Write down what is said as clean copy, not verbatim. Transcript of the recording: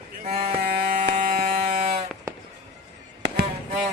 (no speech)